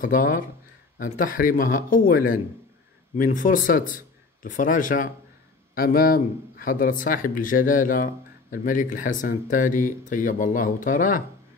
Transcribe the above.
الأقدار أن تحرمها أولا من فرصة الفراجة أمام حضرة صاحب الجلالة الملك الحسن الثاني طيب الله ثراه.